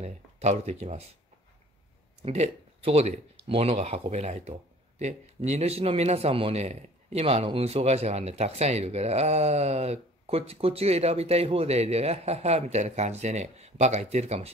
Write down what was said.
ね、倒れていきます。で、そこで物が運べないと。で、荷主の皆さんもね、今運送会社がね、たくさんいるから、あー、こっちが選びたい放題で、あはは、みたいな感じでね、バカ言ってるかもし